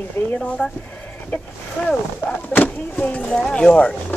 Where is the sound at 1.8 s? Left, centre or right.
Centre.